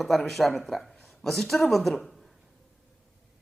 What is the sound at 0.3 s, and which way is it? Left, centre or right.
Speech, centre.